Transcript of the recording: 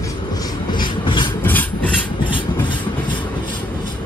(no speech)